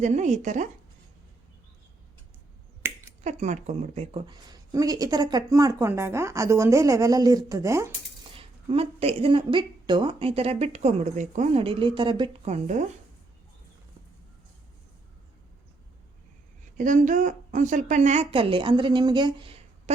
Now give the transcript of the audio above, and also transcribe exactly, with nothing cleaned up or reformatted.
ಇದನ್ನು ಈ ಥರ ಕಟ್ ಮಾಡ್ಕೊಂಬಿಡ್ಬೇಕು. ನಿಮಗೆ ಈ ಥರ ಕಟ್ ಮಾಡಿಕೊಂಡಾಗ ಅದು ಒಂದೇ ಲೆವೆಲಲ್ಲಿ ಇರ್ತದೆ. ಮತ್ತು ಇದನ್ನು ಬಿಟ್ಟು ಈ ಥರ ಬಿಟ್ಕೊಂಬಿಡ್ಬೇಕು. ನೋಡಿ, ಇಲ್ಲಿ ಈ ಥರ ಬಿಟ್ಕೊಂಡು ಇದೊಂದು ಒಂದು ಸ್ವಲ್ಪ ನ್ಯಾಕಲ್ಲಿ, ಅಂದರೆ ನಿಮಗೆ.